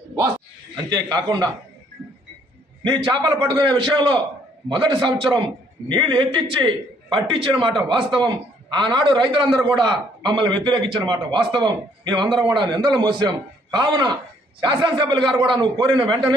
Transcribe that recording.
అంతేకాకుండా నీ చేపలు పట్టుకునే విషయంలో మొదటి సంవత్సరం నీళ్లు ఎత్తిచ్చి పట్టించిన మాట వాస్తవం. ఆనాడు రైతులందరూ కూడా మమ్మల్ని వ్యతిరేకించిన మాట వాస్తవం. మేమందరం కూడా నిందలు మోసాం. కావున శాసనసభ్యులు గారు కూడా నువ్వు కోరిన వెంటనే.